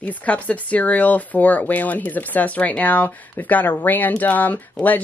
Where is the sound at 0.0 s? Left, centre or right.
Left.